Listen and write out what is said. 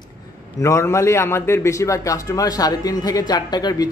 Normally আমাদের বেশিরভাগ customer 3.5 থেকে 4 টাকার ভিতরে।